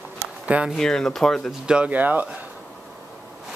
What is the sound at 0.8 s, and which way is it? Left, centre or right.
Speech, centre.